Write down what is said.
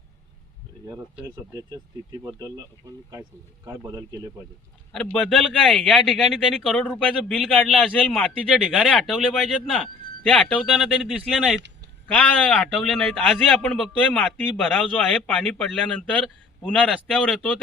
या रस्त्याच्या सध्याच्या स्थितीबद्दल आपण काय सांगाल? काय बदल केले पाहिजेत? अरे बदल काय, या ठिकाणी त्यांनी करोड रुपयाचं बिल काढलं असेल, मातीचे ढिगारे हटवले पाहिजेत ना, ते हटवताना त्यांनी दिसले नाहीत. का हटवले नाहीत? आजही आपण बघतोय माती भराव जो आहे पाणी पडल्यानंतर पुन्हा रस्त्यावर येतो.